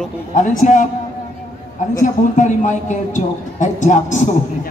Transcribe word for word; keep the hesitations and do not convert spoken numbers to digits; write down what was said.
Alin siya, alin siya bunta ni Michael Jo- eh, Jackson.